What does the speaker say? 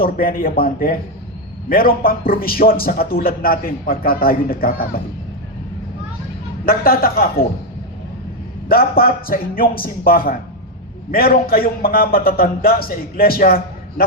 Benny Abante, meron pang probisyon sa katulad natin pagka tayo nagkakamali. Nagtataka ko, dapat sa inyong simbahan, meron kayong mga matatanda sa iglesia na